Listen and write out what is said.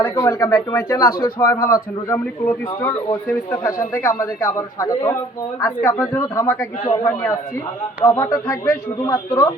আলাইকুম, welcome back to my channel. আশা করি সবাই ভালো আছেন। রোজামণি ক্লথ স্টোর ও সেমিস্টার ফ্যাশন থেকে আপনাদেরকে আবারও স্বাগত। আজকে আপনার জন্য ধামাকা কিছু অফার নিয়ে আসছি। অফারটা থাকবে শুধুমাত্র